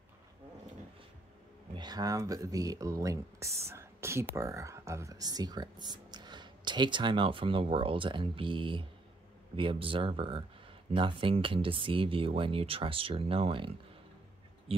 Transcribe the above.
We have the Lynx, Keeper of Secrets. Take time out from the world and be the observer. Nothing can deceive you when you trust your knowing.